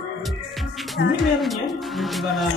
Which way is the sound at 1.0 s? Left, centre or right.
Left.